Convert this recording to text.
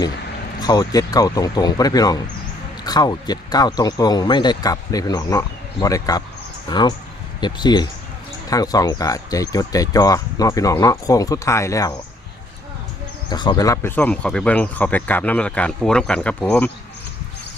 นี่เข้า79ตรงๆบ่ได้พี่น้อง เข้า79ตรงๆ ไม่ได้กลับเลยพี่น้องเนาะบ่ได้กลับ เอา FC ทางซ่องกะใจจดใจจอเนาะพี่น้องเนาะโค้งสุดท้ายแล้ว ก็เข้าไปรับไปส้มเข้าไปเบิ้งเข้าไปกราบนมัสการปู่น้ำกันครับผม